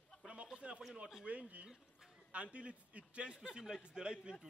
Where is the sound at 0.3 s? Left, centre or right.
Right.